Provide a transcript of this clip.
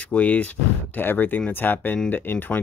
Squeeze to everything that's happened in